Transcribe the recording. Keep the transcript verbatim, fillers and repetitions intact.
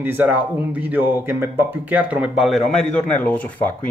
Sarà un video che me va più che altro me ballerò, ma il ritornello lo so fa, quindi.